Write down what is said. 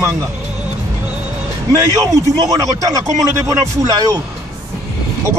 Manga. Mais yo mutu moko na kotanga kombono te mpo na fula yo.